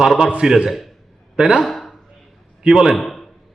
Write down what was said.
বারবার ফিরে যায়, তাই না? কি বলেন?